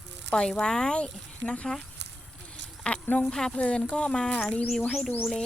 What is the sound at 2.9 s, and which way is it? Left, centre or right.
Speech, left.